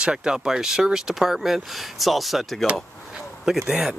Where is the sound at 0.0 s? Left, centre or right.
Centre.